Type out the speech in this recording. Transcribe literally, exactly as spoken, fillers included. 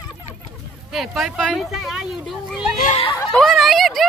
Hey, bye bye. What are you doing? What are you doing?